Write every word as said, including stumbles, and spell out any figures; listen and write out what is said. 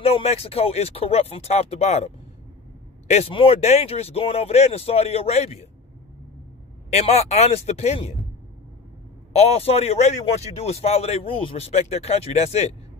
Know Mexico is corrupt from top to bottom. It's more dangerous going over there than Saudi Arabia, in my honest opinion. All Saudi Arabia wants you to do is follow their rules, respect their country. That's it.